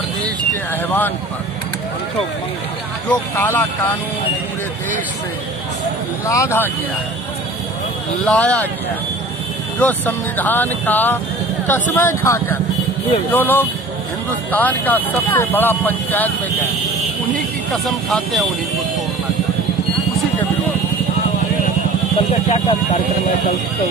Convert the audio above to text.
प्रदेश के आह्वान पर जो काला कानून पूरे देश में लादा गया है, लाया गया है, जो संविधान का कस्में खाकर जो लोग हिंदुस्तान का सबसे बड़ा पंचायत में गए, उन्हीं की कसम खाते हैं, उन्हीं को तोड़ना चाहिए, उसी के विरोध। कल का क्या कार्यक्रम है? कल?